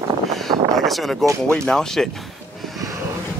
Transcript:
I guess we're gonna go up and wait now. Shit.